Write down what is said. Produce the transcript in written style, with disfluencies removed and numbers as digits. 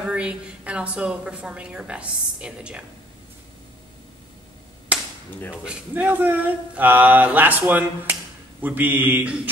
And also performing your best in the gym. Nailed it. Nailed it. Last one would be.